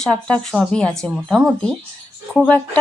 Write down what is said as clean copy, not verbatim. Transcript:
শাক টাক সবই আছে মোটামুটি, খুব একটা।